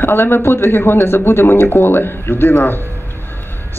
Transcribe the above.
Але ми подвиг його не забудемо ніколи. Людина.